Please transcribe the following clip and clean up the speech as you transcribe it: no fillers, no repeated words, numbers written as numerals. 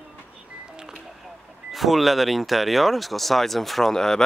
Full leather interior, it's got sides and front airbags.